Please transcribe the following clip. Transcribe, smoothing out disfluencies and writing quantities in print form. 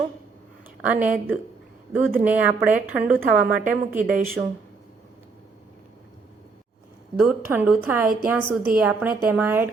અને દૂધને આપણે ઠંડુ થવા માટે મૂકી દઈશું. દૂધ ઠંડુ થાય ત્યાં સુધી આપણે તેમાં એડ